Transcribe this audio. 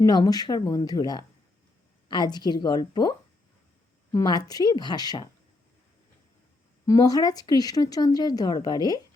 নমস্কার বন্ধুরা, আজকের গল্প মাতৃভাষা। মহারাজ কৃষ্ণচন্দ্রের দরবারে।